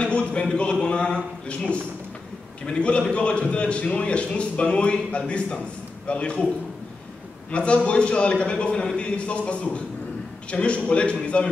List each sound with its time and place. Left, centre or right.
0.0 s a sound: left
2.6 s a man's voice: left
7.5 s a man's voice: left